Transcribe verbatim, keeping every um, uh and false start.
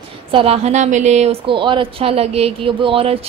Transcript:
सराहना मिले, उसको और अच्छा लगे कि वो और अच्छी।